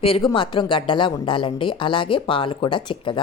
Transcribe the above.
పెరుగు మాత్రం గడ్డలా ఉండాలండి. అలాగే పాలు కూడా చిక్కగా.